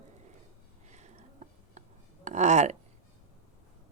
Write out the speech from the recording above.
আর।